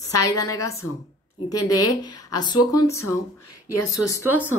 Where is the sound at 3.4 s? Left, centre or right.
Left.